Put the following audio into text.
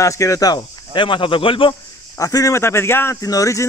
Και ρωτάω. Έμαθα τον κόλπο. Αφήνουμε τα παιδιά την original.